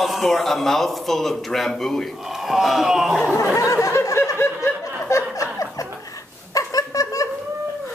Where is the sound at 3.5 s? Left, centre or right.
Left.